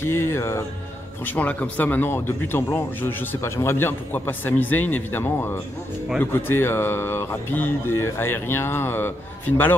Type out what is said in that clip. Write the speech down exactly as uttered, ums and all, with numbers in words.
Euh, franchement, là, comme ça, maintenant, de but en blanc, je, je sais pas. J'aimerais bien, pourquoi pas Sami Zayn, évidemment. euh, Ouais. Le côté euh, rapide et aérien. Euh, Finn Balor.